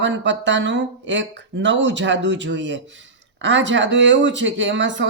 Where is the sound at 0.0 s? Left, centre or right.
Right.